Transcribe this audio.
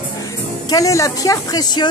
Quelle est la pierre précieuse?